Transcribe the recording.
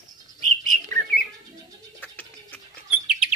(no speech)